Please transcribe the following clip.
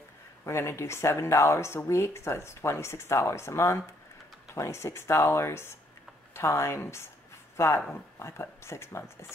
We're going to do $7 a week, so it's $26 a month. $26 times 5, I put 6 months, it's